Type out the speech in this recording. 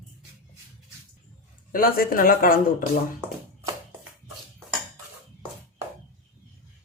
எல்லாம் சேர்த்து நல்லா கலந்து விட்டுறலாம்.